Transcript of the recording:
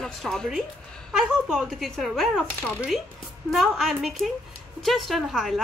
Of strawberry. I hope all the kids are aware of strawberry. Now I'm making just an highlight.